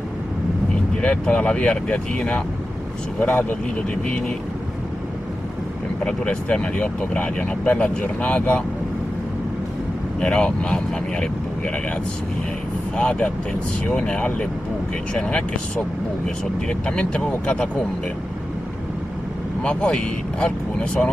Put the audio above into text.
In diretta dalla via Ardeatina, superato il Lido dei Pini, temperatura esterna di 8 gradi, è una bella giornata, però mamma mia le buche ragazzi miei, fate attenzione alle buche, cioè non è che so buche, sono direttamente proprio catacombe, ma poi alcune sono